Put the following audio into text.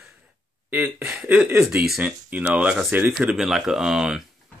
It's decent, you know. Like I said, it could have been like a